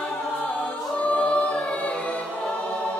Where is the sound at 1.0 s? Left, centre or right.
Centre.